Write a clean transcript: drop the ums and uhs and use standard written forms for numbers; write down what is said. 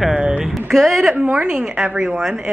Good morning, everyone.